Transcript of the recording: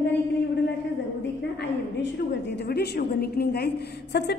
के लिए video last जरूर देखना। आइए वीडियो शुरू करते हैं। तो वीडियो शुरू करने के लिए गाइस सबसे